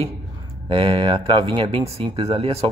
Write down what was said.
A travinha é bem simples ali, é só